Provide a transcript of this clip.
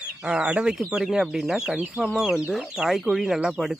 அடை வைக்க போகிறீங்க அப்படின்னா கன்ஃபார்மாக வந்து தாய்க்கோழி நல்லா படுக்க.